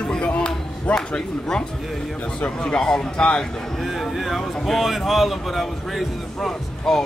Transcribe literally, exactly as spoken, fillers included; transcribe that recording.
From the um, Bronx, right? You from the Bronx? Yeah, yeah. Yes, sir. But you got Harlem ties, though. Yeah, yeah. I was born in Harlem, but I was raised in the Bronx. Oh.